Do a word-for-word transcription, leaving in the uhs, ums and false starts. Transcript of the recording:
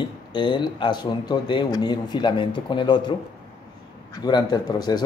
El asunto de unir un filamento con el otro durante el proceso.